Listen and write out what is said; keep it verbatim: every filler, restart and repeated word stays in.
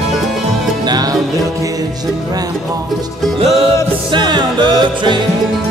Now little kids and grandpas love the sound of trains.